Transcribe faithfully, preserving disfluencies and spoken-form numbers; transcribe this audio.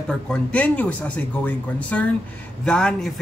Continues as a going concern than if